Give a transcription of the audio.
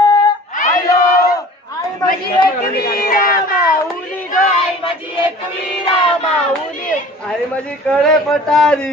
आयो आई माझी एकवीरा माऊली ग, आई माझी एकवीरा माऊली. आई माझी कडे पटारी.